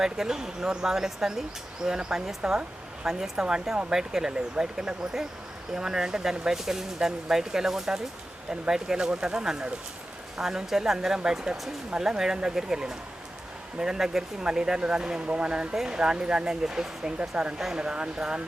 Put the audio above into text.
బయటకు వెళ్ళు, నీకు నోరు బాగలేస్తుంది, నువ్వేమైనా పని చేస్తావా అంటే ఆమె బయటకు వెళ్ళలేదు. బయటకు వెళ్ళకపోతే ఏమన్నాడంటే దాన్ని బయటికి వెళ్ళగొట్టాలి, దాన్ని బయటికి వెళ్ళగొట్టాలి అని అన్నాడు. ఆ నుంచి వెళ్ళి అందరం బయటకు వచ్చి మళ్ళీ మేడం దగ్గరికి వెళ్ళినాం. మేడం దగ్గరికి మా లీడర్లు రాండి మేము పోమని అంటే రాండి రాండి అని చెప్పేసి శంకర్ సార్ అంటే ఆయన రాని రాని.